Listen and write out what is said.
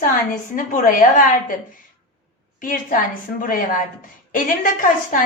Tanesini buraya verdim. Bir tanesini buraya verdim. Elimde kaç tane?